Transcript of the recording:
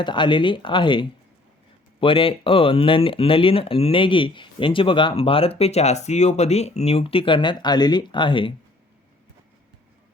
आलेली आहे. पर्याय अ, नलिन नेगी यांची बघा भारतपेच्या CEO पदी नियुक्ती करण्यात आलेली आहे.